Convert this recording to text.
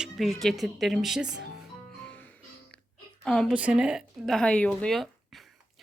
Büyük getirttirmişiz. Ama bu sene daha iyi oluyor.